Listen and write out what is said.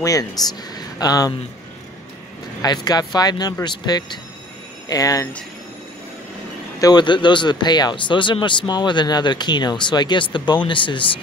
Wins. I've got 5 numbers picked, and those are the payouts. Those are much smaller than other Keno, so I guess the bonuses.